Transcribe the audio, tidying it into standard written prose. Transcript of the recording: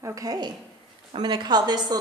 Okay, I'm going to call this little